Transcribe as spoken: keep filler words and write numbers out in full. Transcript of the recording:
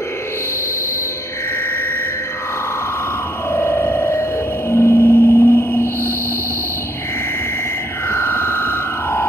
(no speech)